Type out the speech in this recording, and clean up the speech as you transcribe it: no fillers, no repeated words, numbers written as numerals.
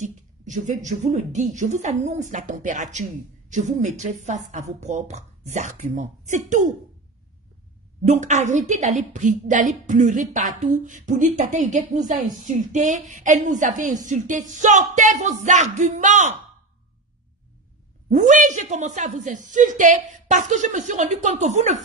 Je vous le dis, je vous annonce la température. Je vous mettrai face à vos propres arguments. C'est tout. Donc arrêtez d'aller pleurer partout pour dire Tata Huguette nous a insultés, elle nous avait insultés. Sortez vos arguments. Oui, j'ai commencé à vous insulter parce que je me suis rendu compte que vous ne